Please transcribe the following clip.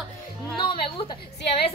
No me gusta. Si a veces